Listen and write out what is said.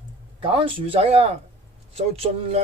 揀薯仔啊，就盡量。